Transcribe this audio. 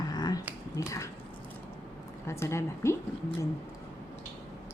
นี่ค่ะ ก็จะได้แบบนี้เป็น